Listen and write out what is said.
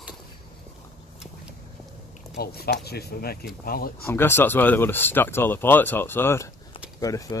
Old factory for making pallets. I guess that's where they would have stacked all the pallets outside, ready for.